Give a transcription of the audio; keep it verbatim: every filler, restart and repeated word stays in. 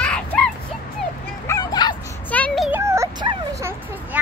Çok sıkıldım. Ben gel. Sen beni unutur musun?